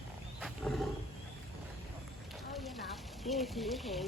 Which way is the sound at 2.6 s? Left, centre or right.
Centre.